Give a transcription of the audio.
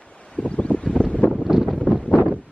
(no speech)